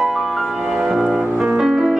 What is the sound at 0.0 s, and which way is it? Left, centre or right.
Music, centre.